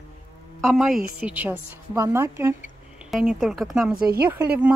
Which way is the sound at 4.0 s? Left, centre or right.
Right.